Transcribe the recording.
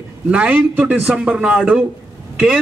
9th December Nadu.